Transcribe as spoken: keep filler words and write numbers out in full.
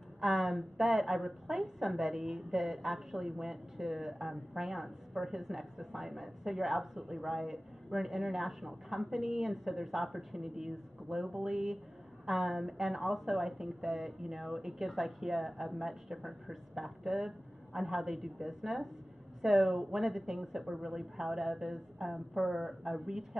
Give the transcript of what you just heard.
Um, but I replaced somebody that actually went to um, France for his next assignment. So you're absolutely right. We're an international company, and so there's opportunities globally. Um, and also, I think that, you know, it gives IKEA a much different perspective on how they do business. So one of the things that we're really proud of is um, for a retail